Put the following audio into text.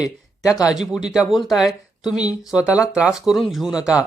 त्या काळजीपोटी त्या बोलताय, तुम्ही स्वतःला त्रास करून घेऊ नका.